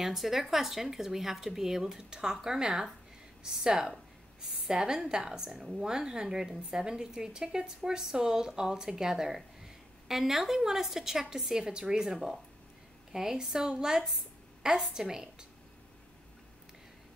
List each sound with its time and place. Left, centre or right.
0.0 s a woman's voice: centre